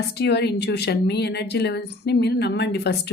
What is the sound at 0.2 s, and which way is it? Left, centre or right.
Speech, left.